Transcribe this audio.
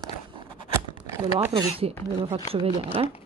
Ve lo apro così ve lo faccio vedere.